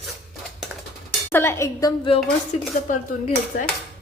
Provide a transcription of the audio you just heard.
मसाला एकदम व्यवस्थित इथं परतून घ्यायचा आहे.